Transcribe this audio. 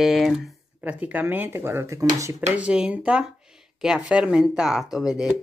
Praticamente guardate come si presenta, che ha fermentato, vedete.